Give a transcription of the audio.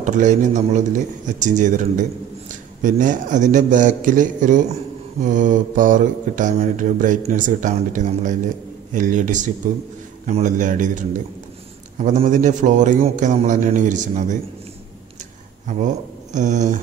Water line നമ്മളിതിൽ etching ചെയ്തിട്ടുണ്ട്. പിന്നെ അതിന്റെ ബാക്കിൽ ഒരു പവർ കിട്ടാൻ വേണ്ടിയിട്ട്, ബ്രൈറ്റ്നെസ് കിട്ടാൻ വേണ്ടിയിട്ട് നമ്മളതിൽ LED strip നമ്മളതിൽ ആഡ് ചെയ്തിട്ടുണ്ട്. അപ്പോൾ നമ്മളിതിന്റെ ഫ്ലോറിങ്ങും ഒക്കെ നമ്മൾ തന്നെയാണ് വിരിച്ചിരുന്നത്. അപ്പോൾ.